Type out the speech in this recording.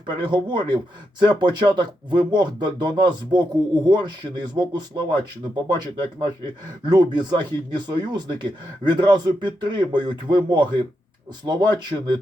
Переговорів — це початок вимог до нас з боку Угорщини і з боку Словаччини. Побачите, як наші любі західні союзники відразу підтримують вимоги Словаччини.